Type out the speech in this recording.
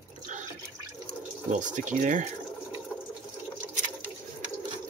A little sticky there.